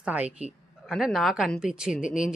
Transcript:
స్థాయికి. అంటే నాకు అనిపించింది. నేను.